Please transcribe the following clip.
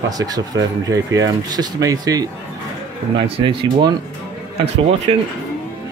Classic stuff there from JPM, System 80 from 1981. Thanks for watching.